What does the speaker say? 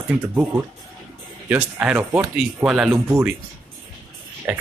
Tim të bukur, që është aeroporti i Kuala Lumpurit. E.